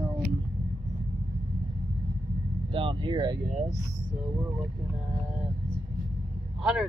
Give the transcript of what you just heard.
Down here, I guess. So we're looking at 100.